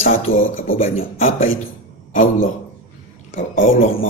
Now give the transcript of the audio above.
Satu awak obatnya. Apa itu? Allah. Kalau Allah mau.